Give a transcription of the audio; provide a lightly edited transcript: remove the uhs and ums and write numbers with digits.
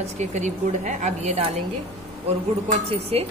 के करीब गुड़ है, अब ये डालेंगे और गुड़ को अच्छे से।